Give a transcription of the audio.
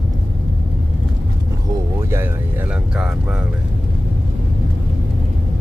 โอ้โห ใหญ่อลังการมากเลย